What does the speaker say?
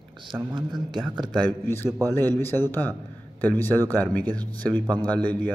सलमान खान क्या करता है? इसके पहले एलविश यादव था तो एलविश यादव के आर्मी के से भी पंगा ले लिया।